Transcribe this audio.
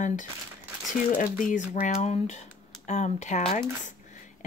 And two of these round tags.